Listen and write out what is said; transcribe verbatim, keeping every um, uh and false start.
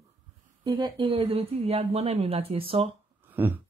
Ihe ihe ezebeti ya gbọ́n náà mi láti sọ.